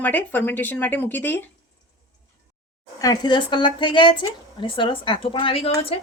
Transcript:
માટે ફર્મેન્ટેશન માટે મૂકી દઈએ. 8થી 10 કલાક થઈ ગયા છે અને સરસ આથો પણ આવી ગયો છે.